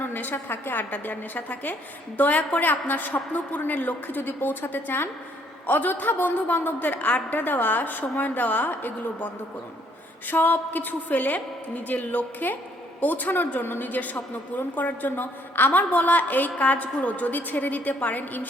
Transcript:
নেশা থাকে, আড্ডা দেওয়ার নেশা থাকে, দয়া করে আপনার স্বপ্ন পূরণের লক্ষ্যে যদি পৌঁছাতে চান, অযথা বন্ধু বান্ধবদের আড্ডা দেওয়া, সময় দেওয়া এগুলো বন্ধ করুন। সব কিছু ফেলে নিজের লক্ষ্যে পৌঁছানোর জন্য, নিজের স্বপ্ন পূরণ করার জন্য আমার বলা এই কাজগুলো যদি ছেড়ে দিতে পারেন,